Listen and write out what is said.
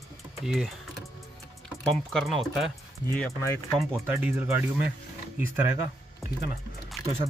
ये पंप करना होता है, ये अपना एक पंप होता है डीजल गाड़ियों में इस तरह का, ठीक है ना। तो इसे।